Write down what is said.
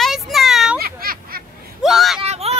Now. What?